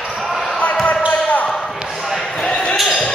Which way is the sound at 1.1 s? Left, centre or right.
Left.